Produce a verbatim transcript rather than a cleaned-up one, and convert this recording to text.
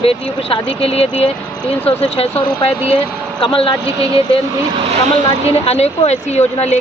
बेटियों की शादी के लिए दिए, तीन सौ से छह सौ रुपए दिए। कमलनाथ जी के ये then थी। कमलनाथ जी ने अनेकों ऐसी योजना ले।